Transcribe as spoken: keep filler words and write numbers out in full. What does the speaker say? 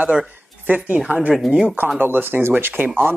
Another fifteen hundred new condo listings which came on.